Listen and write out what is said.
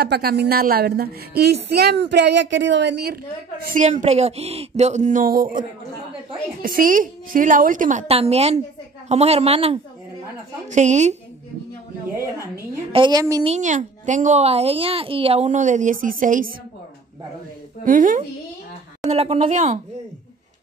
Para caminar, la verdad. Y siempre había querido venir. Siempre yo no. Sí, la última. También. Somos hermanas. Sí. ¿Y ella es la niña? Ella es mi niña. Tengo a ella y a uno de 16. ¿Cuándo la conoció? Sí.